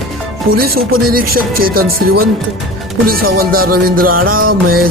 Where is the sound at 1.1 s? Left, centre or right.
Right.